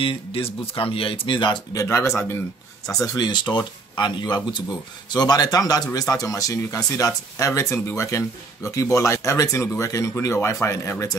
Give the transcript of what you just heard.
This bootcamp here, it means that the drivers have been successfully installed and you are good to go. So by the time that you restart your machine, you can see that everything will be working, your keyboard light, everything will be working, including your Wi-Fi and everything.